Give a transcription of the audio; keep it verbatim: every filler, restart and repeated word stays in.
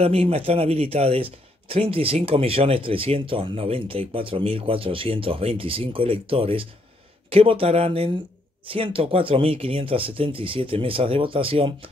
La misma están habilitadas treinta y cinco millones trescientos noventa y cuatro mil cuatrocientos veinticinco electores que votarán en ciento cuatro mil quinientas setenta y siete mesas de votación.